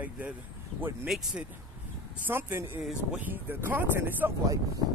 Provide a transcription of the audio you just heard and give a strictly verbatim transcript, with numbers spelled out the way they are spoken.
Like the what makes it something is what he, the content itself. Like.